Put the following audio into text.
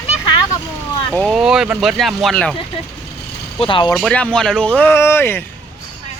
ไม่ขาวกับมัว โอ้ย มันเบิดย่ามมวนแล้ว ผู้เฒ่าเบิดย่ามมวนแล้วลูกเอ้ย